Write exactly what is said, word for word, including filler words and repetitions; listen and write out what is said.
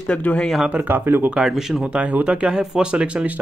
तक जो है यहाँ पर काफ़ी लोगों का एडमिशन होता है। होता क्या है, first selection list.